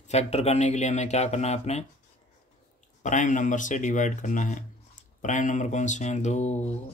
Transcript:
Factor करने के लिए हमें क्या करना है, अपने प्राइम नंबर से डिवाइड करना है। प्राइम नंबर कौन से हैं, 2,